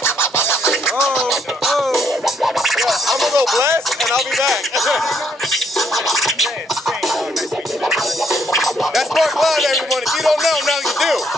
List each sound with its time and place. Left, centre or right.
0.0 s scratching: left
0.7 s music: centre
4.0 s speech: centre
5.5 s scratching: centre
7.9 s music: centre
10.2 s speech: centre